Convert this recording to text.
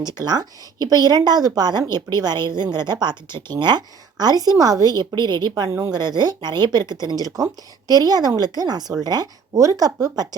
வரைஞ்சிக்கலாம். இப்போ இரண்டாவது பாதம் எப்படி வரைகிறதுங்கிறத பார்த்துட்ருக்கீங்க. அரிசி மாவு எப்படி ரெடி பண்ணுங்கிறது நிறைய பேருக்கு தெரிஞ்சிருக்கும். தெரியாதவங்களுக்கு நான் சொல்கிறேன். ஒரு கப்பு பச்சை